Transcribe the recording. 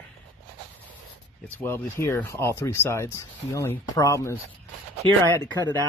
It's welded here, all three sides. The only problem is here I had to cut it out.